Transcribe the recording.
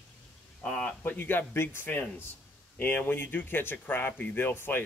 But you got big fins. And when you do catch a crappie, they'll fight.